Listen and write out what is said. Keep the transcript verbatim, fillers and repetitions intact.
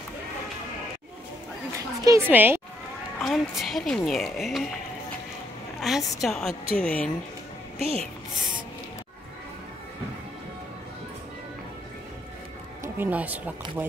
Excuse me. I'm telling you, Asda are doing bits. It'd be nice for like a wedding.